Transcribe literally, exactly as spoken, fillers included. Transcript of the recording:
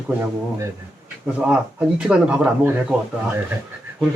거냐고. 네네. 그래서 아, 한 이틀간은 밥을 안 먹어도 될 것 같다. 네. 그렇게.